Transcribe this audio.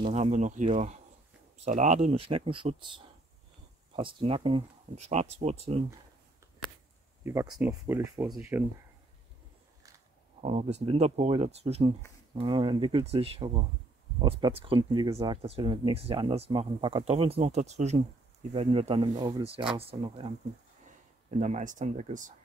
Und dann haben wir noch hier Salate mit Schneckenschutz, Pastinaken und Schwarzwurzeln. Die wachsen noch fröhlich vor sich hin. Auch noch ein bisschen Winterporree dazwischen. Ja, entwickelt sich, aber aus Platzgründen, wie gesagt, das werden wir nächstes Jahr anders machen. Ein paar Kartoffeln sind noch dazwischen. Die werden wir dann im Laufe des Jahres dann noch ernten, wenn der Mais dann weg ist.